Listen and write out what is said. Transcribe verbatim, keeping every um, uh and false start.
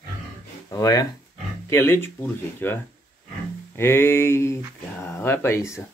Olha, que é leite puro, gente, ó. Eita, olha pra isso.